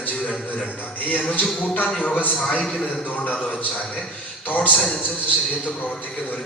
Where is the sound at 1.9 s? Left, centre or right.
Left.